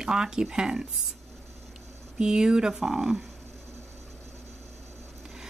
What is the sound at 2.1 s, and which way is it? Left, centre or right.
Speech, centre.